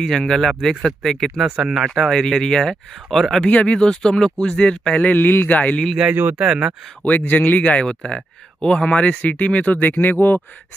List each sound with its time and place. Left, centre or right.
0.0 s speech: centre
1.4 s speech: centre
2.0 s speech: centre
3.3 s speech: left
5.5 s speech: left
6.1 s speech: right
6.4 s speech: centre
7.1 s speech: left